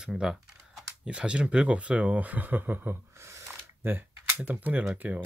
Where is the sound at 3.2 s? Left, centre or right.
Right.